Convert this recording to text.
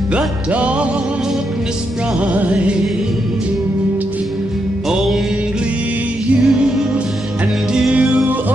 The darkness bright. Only you and you.